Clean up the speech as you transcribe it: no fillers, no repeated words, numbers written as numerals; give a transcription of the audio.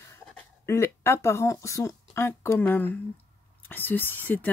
Les apparents sont un commun. Ceci, c'est